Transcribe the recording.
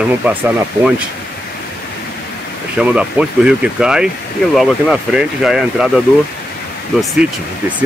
Vamos passar na ponte, eu chamo da ponte do Rio que Cai, e logo aqui na frente já é a entrada do sítio.